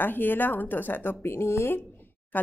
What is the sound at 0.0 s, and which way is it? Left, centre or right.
A woman's voice, left.